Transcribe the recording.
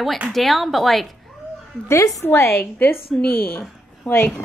I went down, but like this leg, this knee, like